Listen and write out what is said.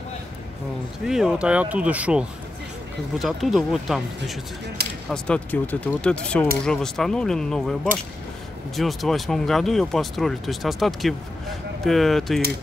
Вот. И вот я оттуда шел. Как будто оттуда, вот там, значит, остатки вот это. Вот это все уже восстановлено, новая башня. В 98 году ее построили. То есть остатки этой